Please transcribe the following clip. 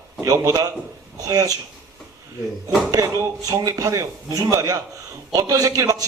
0보다 커야죠. 네. 곱해도 성립하네요. 무슨 말이야? 어떤 새끼를 막